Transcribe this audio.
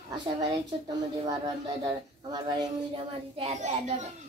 পাশের বাড়ির ছোট্ট মুদি বারান্দায় দাঁড়ায়, আমার বাড়ির মুড়িটা মাটিতে এত।